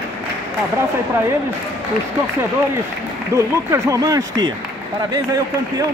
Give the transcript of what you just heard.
Abraço aí para eles, os torcedores do Lucas Romanski. Parabéns aí ao campeão.